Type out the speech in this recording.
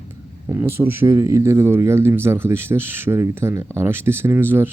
Ondan sonra şöyle ileri doğru geldiğimizde arkadaşlar, şöyle bir tane araç desenimiz var.